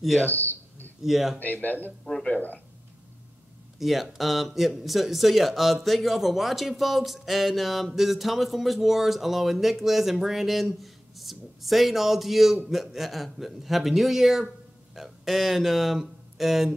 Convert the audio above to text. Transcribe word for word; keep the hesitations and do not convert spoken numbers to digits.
Yeah. Yes. Yeah. Amen Rivera. Yeah. Um. Yeah. So. So yeah. Uh. Thank you all for watching, folks. And um, this is Thomas Formers Wars along with Nicholas and Brandon, saying all to you, uh, Happy New Year, and um and.